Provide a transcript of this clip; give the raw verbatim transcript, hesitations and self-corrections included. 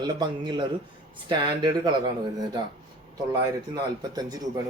നല്ല ഭംഗിയുള്ള ഒരു സ്റ്റാൻഡേർഡ് കളറാണ് വരുന്നത് കേട്ടോ. തൊള്ളായിരത്തി നാൽപ്പത്തഞ്ച് രൂപയാണ്.